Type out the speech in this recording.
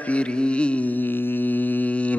الكافرين.